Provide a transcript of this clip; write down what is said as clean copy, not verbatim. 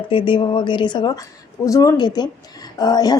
ते देव वगैरे सगळं उजळून घेते. ह्या.